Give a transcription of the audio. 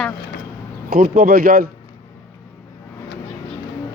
Kurt Baba gel.